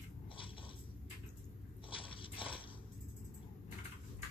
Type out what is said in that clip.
(no speech)